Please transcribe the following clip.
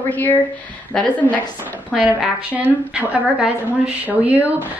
Over here. That is the next plan of action. However, guys, I want to show you.